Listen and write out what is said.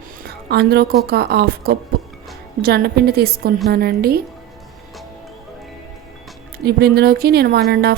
అందులోకి ఒక half cup జొన్నపిండి తీసుకుంటున్నానండి. ఇప్పుడు ఇందులోకి నేను 1.5